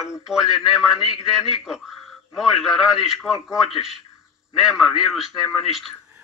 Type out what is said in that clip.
U polje nema nigde niko. Možda radiš koliko hoćeš. Nema virus, nema ništa.